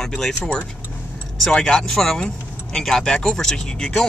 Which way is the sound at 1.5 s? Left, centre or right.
Centre.